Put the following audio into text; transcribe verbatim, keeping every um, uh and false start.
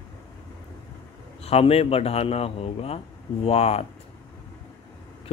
हमें बढ़ाना होगा वात।